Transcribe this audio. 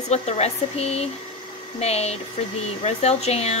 Is what the recipe made for the Roselle jam.